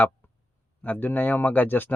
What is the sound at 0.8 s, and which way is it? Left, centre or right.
Speech, left.